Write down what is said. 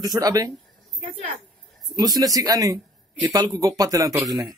ଛୋଟ ଆବେ। ମୁସିନେ ସିକାନି, ନେପାଳକୁ ଗୋପା ତେଲାଙ୍ଗ ତରଜନେ।